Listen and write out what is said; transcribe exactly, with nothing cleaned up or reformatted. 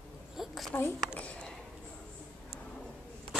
Looks like.